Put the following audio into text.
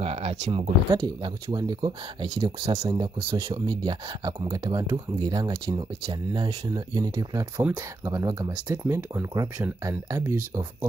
Kimugobye kati akukiwandiiko ekiri kusaasaanira ku social media ku mugattabantu, ng'era nga kino kya National Unity Platform, nga bano bagamba statement on corruption and abuse of.